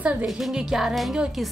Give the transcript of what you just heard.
Sir देखेंगे क्या रहेंगे और किस।